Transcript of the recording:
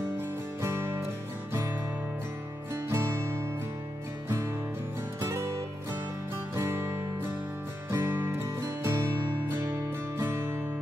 (no speech)